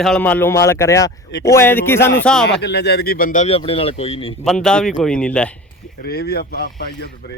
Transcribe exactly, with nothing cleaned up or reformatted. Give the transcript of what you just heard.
سال مالو مال کریا، اوہ ایتکی سانوں حساب آ۔ چلیا چاہیدا کہ بندہ وی اپنے نال کوئی نہیں۔ بندہ وی کوئی نہیں لے۔ رے وی آپاں آپاں ہی آ، سپرے۔